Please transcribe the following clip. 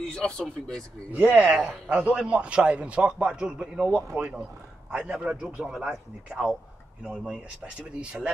He's off something, basically. Yeah, I don't even want to try even talk about drugs, but you know what, bro, you know, I never had drugs all my life, and you get out, you know what I mean, especially with these celebs.